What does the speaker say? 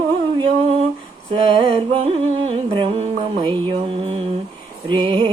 సర్వం బ్రహ్మమయం.